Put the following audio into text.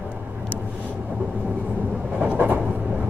(no speech)